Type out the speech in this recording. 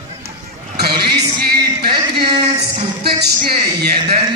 Koliński pewnie skutecznie 1.